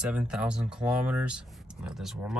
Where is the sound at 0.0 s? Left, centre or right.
Centre.